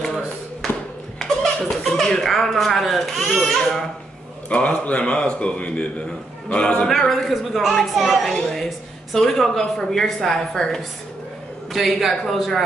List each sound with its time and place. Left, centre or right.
0.0 s a sound: centre
1.2 s speech: centre
4.5 s a man's voice: left
6.9 s a woman's voice: centre